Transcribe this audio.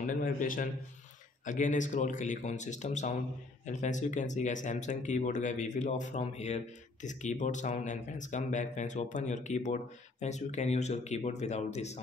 And vibration. Again scroll, click on system sound, and friends, you can see guys, Samsung keyboard guys, we will off from here this keyboard sound. And friends, come back, friends, open your keyboard. Friends, you can use your keyboard without this sound.